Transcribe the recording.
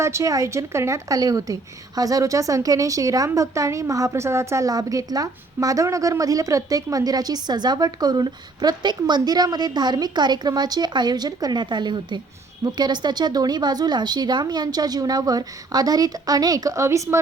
चे आयोजन करण्यात आले होते. हजारोच्या संख्येने श्रीराम भक्तांनी महाप्रसादाचा लाभ घेतला. माधवनगरमधील प्रत्येक मंदिराची सजावट करून प्रत्येक मंदिरामध्ये धार्मिक कार्यक्रमाचे आयोजन करण्यात आले होते. मुख्य रस्त्याच्या दोन्ही बाजूला श्रीराम यांच्या जीवनावर आधारित अनेक अविस्मरणीय.